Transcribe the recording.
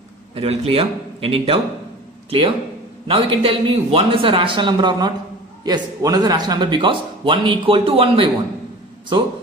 Are you all clear? Any doubt? Clear? Now you can tell me 1 is a rational number or not? Yes, 1 is a rational number because 1 equal to 1 by 1. So